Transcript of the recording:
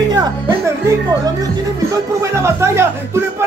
En el ritmo, lo mío tiene mi por buena batalla. Tú le